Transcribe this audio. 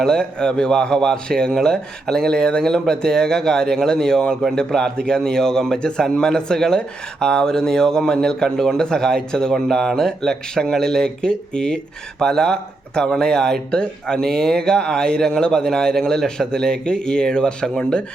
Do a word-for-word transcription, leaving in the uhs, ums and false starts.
വിവാഹ വാർഷികങ്ങൾ അല്ലെങ്കിൽ ഏതെങ്കിലും പ്രത്യേക കാര്യങ്ങൾ നിയോഗങ്ങൾക്ക് വേണ്ടി പ്രാർത്ഥിക്കാൻ നിയോഗം വെച്ച് സന്മനസ്സുകൾ ആ ഒരു നിയോഗം മുന്നിൽ കണ്ടുകൊണ്ട് സഹായിച്ചത് കൊണ്ടാണ് ലക്ഷങ്ങളിലേക്ക് ഈ പല തവണയായിട്ട് അനേക ആയിരങ്ങൾ പതിനായിരങ്ങൾ ലക്ഷത്തിലേക്ക് ഈ ഏഴ് വർഷം കൊണ്ട്.